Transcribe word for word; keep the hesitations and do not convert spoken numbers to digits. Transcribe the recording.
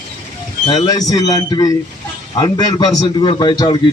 LIC లాంటివి hundred percent కూడా బయట వాళ్ళకి.